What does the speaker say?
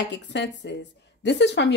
Psychic Senses. This is from